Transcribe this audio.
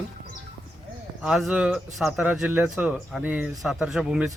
आज सातारा जिल्ह्याचं आणि सातारच्या भूमीचं.